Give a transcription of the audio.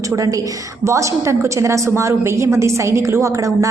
చూడండి. వాషింగ్టన్కు చెందిన సుమారు 1000 మంది సైనికులు అక్కడ ఉన్నారు.